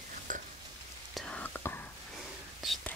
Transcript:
Так, о, что?